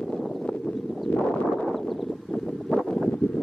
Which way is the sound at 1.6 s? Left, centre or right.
Centre.